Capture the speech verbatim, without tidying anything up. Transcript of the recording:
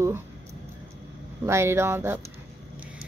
Line it on up.